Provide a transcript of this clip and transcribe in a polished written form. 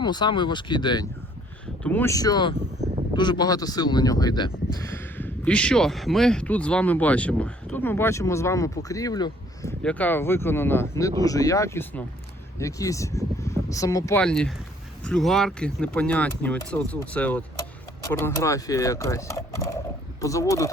Самий важкий день, тому що дуже багато сил на нього йде. І що ми тут з вами бачимо? Тут ми бачимо з вами покрівлю, яка виконана не дуже якісно, якісь самопальні флюгарки непонятні, оце от порнографія якась. По заводу.